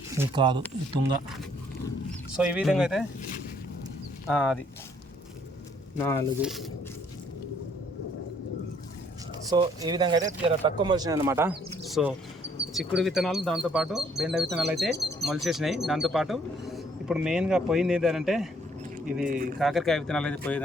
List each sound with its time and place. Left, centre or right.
0.2 s speech: centre
2.3 s speech: centre
6.1 s speech: centre
9.5 s speech: centre
19.3 s speech: right
19.5 s speech: centre